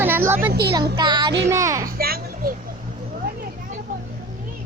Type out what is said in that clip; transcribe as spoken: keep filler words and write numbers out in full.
นั้นรถมันตีลังกาด้วยแม่ ยางมันระเบิด เออเนี่ยยางระเบิดอยู่ตรงนี้